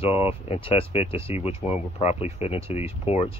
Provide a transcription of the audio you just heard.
Off and test fit to see which one will properly fit into these ports.